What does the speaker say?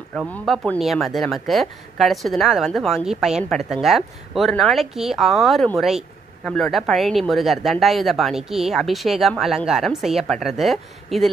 ரொம்ப புண்ணியம் அது நமக்கு கிடச்சதுன்னா அதை வந்து வாங்கி பயன்படுத்துங்க. ஒரு நாளைக்கு 6 முறை நம்மளோட பழனி முருகர் தண்டாயுதபாணிக்கு அபிஷேகம் அலங்காரம் செய்யப்படுறது. இதில்.